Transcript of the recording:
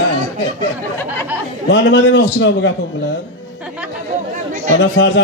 Man nima demoqchiman bu gapim bilan? Mana farzand.